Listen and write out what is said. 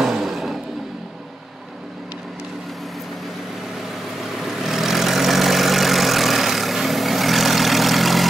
(no speech)